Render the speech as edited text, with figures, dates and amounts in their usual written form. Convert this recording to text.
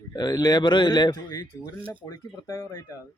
Labour ഈ ചൂരലിന്റെ പൊളിക്ക് പ്രത്യേക റേറ്റാണ്.